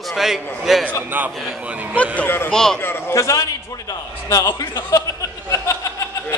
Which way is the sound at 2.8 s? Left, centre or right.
Left.